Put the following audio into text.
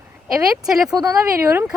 Evet, telefonu ona veriyorum.